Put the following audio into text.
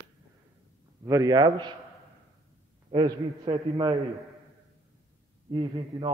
Variados. As 27h30 e 29.